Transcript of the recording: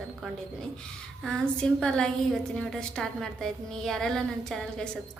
ಅಂದ್ಕೊಂಡಿದ್ದೀನಿ. ಸಿಂಪಲ್ಲಾಗಿ ಇವತ್ತಿನ ವಿಡಿಯೋ ಸ್ಟಾರ್ಟ್ ಮಾಡ್ತಾಯಿದ್ದೀನಿ. ಯಾರೆಲ್ಲ ನನ್ನ ಚಾನಲ್ಗೆ ಸಬ್ಸ್ಕ್ರೈಬ್